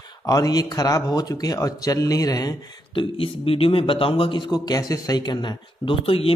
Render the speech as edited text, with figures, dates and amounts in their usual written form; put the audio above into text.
और ये ख़राब हो चुके हैं और चल नहीं रहे हैं। तो इस वीडियो में बताऊंगा कि इसको कैसे सही करना है। दोस्तों ये।